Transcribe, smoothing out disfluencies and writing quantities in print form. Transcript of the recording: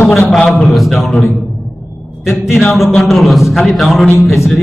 गुणा पावरफुल होस् डाउनलोडिङ, त्यति राम्रो कन्ट्रोल होस्, खालि डाउनलोडिङ फेसिलिटी।